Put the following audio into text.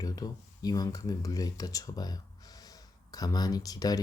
재료도 이만큼에 물려 있다 쳐봐요. 가만히 기다리.